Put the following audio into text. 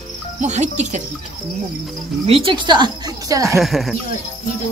もう入ってきた時、もうめちゃ汚い。